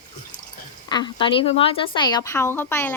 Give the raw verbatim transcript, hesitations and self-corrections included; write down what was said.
อ่ะ ตอนนี้คุณพ่อจะใส่กะเพราเข้าไปแล้ว